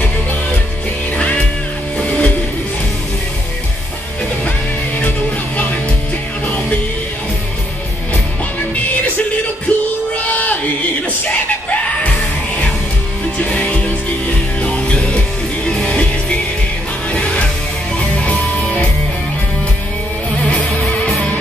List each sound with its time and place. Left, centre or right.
1.1 s music: left
6.4 s music: left
9.7 s music: left
10.3 s chant: left
13.4 s music: left